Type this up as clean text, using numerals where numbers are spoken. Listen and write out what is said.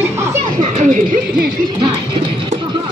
I was a big 9.